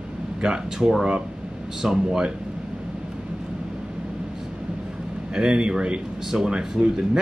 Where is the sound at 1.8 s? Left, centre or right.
Centre.